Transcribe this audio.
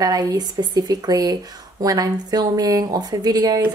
That I use specifically when I'm filming or for videos.